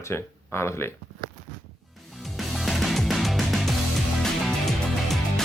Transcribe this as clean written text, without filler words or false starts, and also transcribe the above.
Англії.